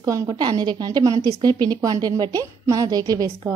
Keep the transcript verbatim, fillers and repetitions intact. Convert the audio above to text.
అనుకుంటే అన్ని రేకులు, అంటే మనం తీసుకునే పిండి క్వాంటిటీని బట్టి మనం రేకులు వేసుకోవాలి.